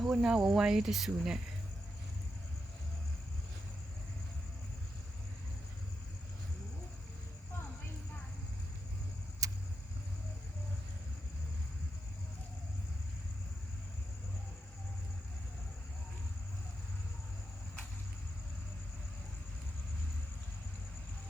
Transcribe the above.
ဟိုနားဝိုင်းဝိုင်းလေးတစ်ဆူနဲ့။